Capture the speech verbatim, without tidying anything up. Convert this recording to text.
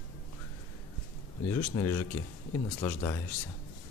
Лежишь на лежаке и наслаждаешься.